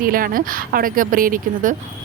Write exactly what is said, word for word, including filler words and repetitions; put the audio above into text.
രീതിയിലാണ് അവിടെ ഗബ്രി ഇരിക്കുന്നത്.